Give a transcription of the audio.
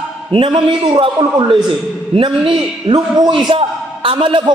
nama miidhuurraa qulqulleesse, namni lubbuu isaa amala.